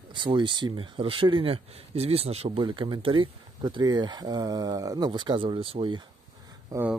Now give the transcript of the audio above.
Свої сім'ї розширення. І звісно, що були коментарі, котрі ну, висказували свої.